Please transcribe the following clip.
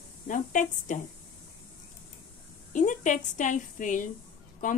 Now textile. In the textile field,